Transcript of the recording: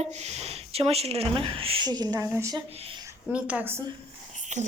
Çamaşırlarımı şu şekilde arkadaşlar. Mintax'ın.